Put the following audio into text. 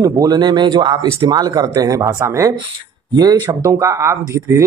बोलने में जो आप इस्तेमाल करते हैं भाषा में, ये शब्दों का आप धीरे धीरे।